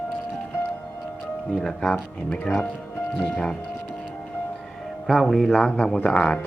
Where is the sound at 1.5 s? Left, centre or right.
Centre.